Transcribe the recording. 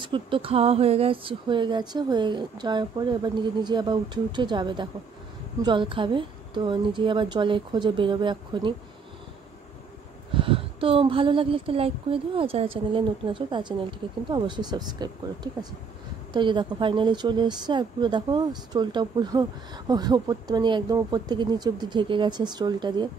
Biscuit তো খাওয়া হয়ে গেছে। হয়ে যাওয়ার পরে এবার নিজে নিজে আবার উঠে উঠে যাবে, দেখো জল খাবে, তো নিজেই আবার জলের খোঁজে বেরোবে এক্ষুনি। তো ভালো লাগলে একটা লাইক করে দিও, আর যারা চ্যানেলে নতুন আছো তার চ্যানেলটিকে কিন্তু অবশ্যই সাবস্ক্রাইব করো, ঠিক আছে? তো এই যে দেখো ফাইনালি চলে এসেছে। আর পুরো দেখো স্টোলটাও পুরো ওপর, মানে একদম ওপর থেকে নিচে অব্দি ঢেকে গেছে স্টোলটা দিয়ে।